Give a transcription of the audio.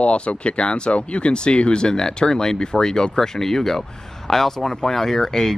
Also kick on so you can see who's in that turn lane before you go crushing a Yugo. I also want to point out here a